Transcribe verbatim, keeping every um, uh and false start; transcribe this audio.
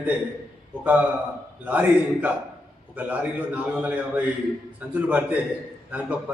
అంటే ఒక లారీ ఇంకా ఒక లారీలో నాలుగు వందల యాభై సంచులు పడితే దాంట్లో.